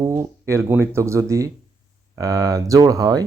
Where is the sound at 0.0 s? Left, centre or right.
Centre.